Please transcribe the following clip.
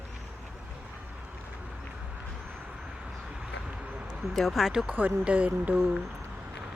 เดี๋ยวพาทุกคนเดินดู